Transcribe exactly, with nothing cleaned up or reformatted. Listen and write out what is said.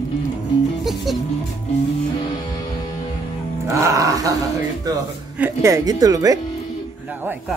Ah, gitu. Ya, gitu loh, be. Ndak awak.